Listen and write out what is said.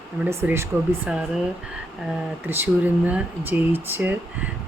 നമ്മുടെ സുരേഷ് ഗോപി സാറ് തൃശ്ശൂരിൽ നിന്ന് ജയിച്ച്.